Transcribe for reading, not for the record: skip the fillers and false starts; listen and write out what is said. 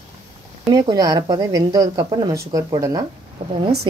சேமியா கொஞ்சம் அரைப்பதம் வெந்ததுக்கப்புறம் நம்ம சுகர் போடலாம். இப்போ பாருங்கள்.